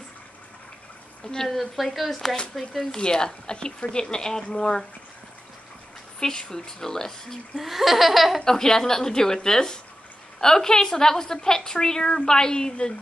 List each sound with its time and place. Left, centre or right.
1.2 s a woman's voice: centre
1.5 s laughter: centre
3.0 s speech: centre
6.1 s a woman's voice: centre
7.5 s laughter: centre
8.5 s a woman's voice: centre